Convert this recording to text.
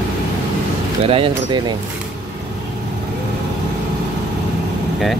Bedanya seperti ini. Oke.